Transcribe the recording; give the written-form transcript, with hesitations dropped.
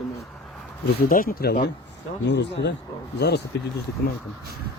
Розглядаєш матеріал, ні? Ну, розглядай. Зараз я підійду з документами.